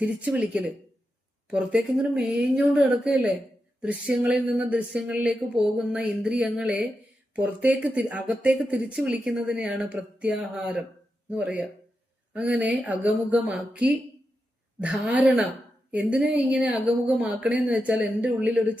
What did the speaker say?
തിരിച്ചു വിളിക്കല്. പുറത്തേക്ക് ഇങ്ങനെ മേഞ്ഞോണ്ട് കിടക്കുകയല്ലേ. ദൃശ്യങ്ങളിൽ നിന്ന് ദൃശ്യങ്ങളിലേക്ക് പോകുന്ന ഇന്ദ്രിയങ്ങളെ പുറത്തേക്ക് അകത്തേക്ക് തിരിച്ചു വിളിക്കുന്നതിനെയാണ് പ്രത്യാഹാരം എന്ന് പറയുക. അങ്ങനെ അകമുഖമാക്കി ധാരണ. എന്തിനാ ഇങ്ങനെ അകമുഖമാക്കണേന്ന് വെച്ചാൽ എന്റെ ഉള്ളിലൊരു